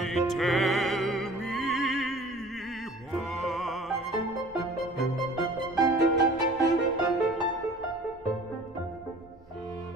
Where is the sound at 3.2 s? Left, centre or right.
Centre.